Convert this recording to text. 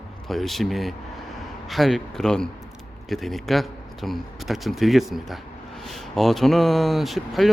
더 열심히 할 그런 게 되니까 좀 부탁 좀 드리겠습니다. 저는 18년.